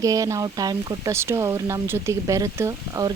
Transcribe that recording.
ನಾವು ಟೈಮ್ ಕೊಟ್ಟಷ್ಟು ಅವ್ರು ನಮ್ಮ ಜೊತೆಗೆ ಬೆರೆತು ಅವ್ರಿಗೆ.